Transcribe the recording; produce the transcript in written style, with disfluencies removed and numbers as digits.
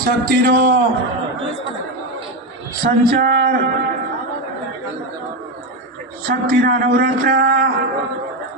શક્તિનો સંચાર, શક્તિના નવરાત્રા.